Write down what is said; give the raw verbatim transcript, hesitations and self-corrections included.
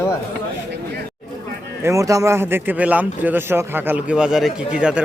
এই মুহূর্তে আমরা দেখতে পেলাম প্রিয় দর্শক, হাকালুকি বাজারে কি কি জাতের।